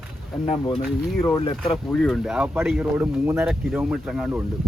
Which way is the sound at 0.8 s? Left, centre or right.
Centre.